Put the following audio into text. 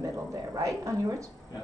Middle there, right, on yours? Yeah.